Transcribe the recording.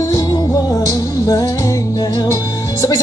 You are mine now. Sabay.